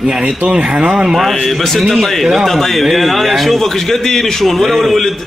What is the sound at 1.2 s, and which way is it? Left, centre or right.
A man's voice, centre.